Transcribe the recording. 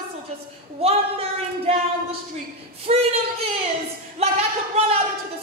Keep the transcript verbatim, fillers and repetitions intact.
Whistle just wandering down the street. Freedom is like I could run out into the